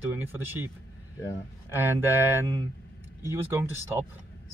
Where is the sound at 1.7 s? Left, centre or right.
Centre.